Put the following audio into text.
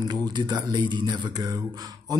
Did That Lady Never Go? On